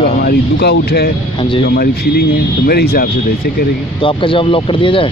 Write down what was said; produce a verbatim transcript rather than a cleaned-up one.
हमारी लुकआउट है, हाँ जी। जो हमारी फीलिंग है, तो मेरे हिसाब से तो ऐसे करेगी। तो आपका जवाब लॉक कर दिया जाए?